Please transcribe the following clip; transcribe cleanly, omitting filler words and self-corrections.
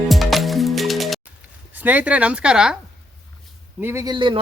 ಸ್ನೇಹಿತರೆ ನಮಸ್ಕಾರ. ನೀವೀಗಿಲ್ಲಿ.